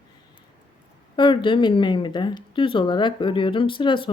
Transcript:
Ördüğüm ilmeğimi de düz olarak örüyorum. Sıra